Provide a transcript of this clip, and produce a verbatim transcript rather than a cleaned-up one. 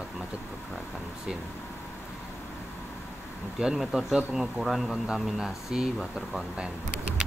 Macet pergerakan mesin. Kemudian metode pengukuran kontaminasi water content.